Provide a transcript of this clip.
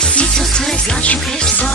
სიცოცხლეს გაჩუქებს.